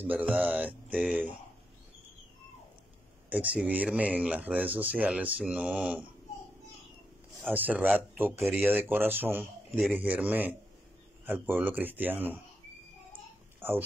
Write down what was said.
¿Verdad? Exhibirme en las redes sociales, sino hace rato quería de corazón dirigirme al pueblo cristiano. A